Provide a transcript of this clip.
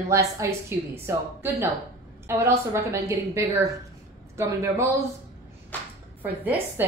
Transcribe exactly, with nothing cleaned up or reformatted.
Less ice cubey. So good note. I would also recommend getting bigger gummy bear bowls for this thing.